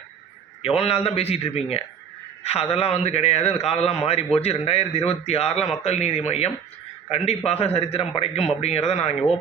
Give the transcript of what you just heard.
எவ்வளோ நாள் தான் பேசிகிட்டு இருப்பீங்க? அதெல்லாம் வந்து கிடையாது. அந்த காலெல்லாம் மாறி போச்சு. 2026இல் மக்கள் நீதி மய்யம் கண்டிப்பாக சரித்திரம் படைக்கும் அப்படிங்கிறத நான் இங்கே.